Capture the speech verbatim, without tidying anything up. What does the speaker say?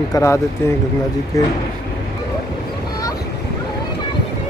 करा देते हैं गंगा जी के।